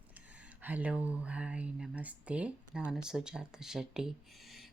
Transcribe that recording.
Hello, hi, ನಮಸ್ತೆ. ನಾನು ಸುಜಾತ ಶೆಟ್ಟಿ.